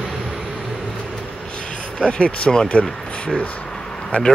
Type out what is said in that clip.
That hits someone till, jeez. And